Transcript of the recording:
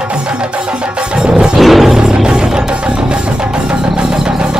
(no speech)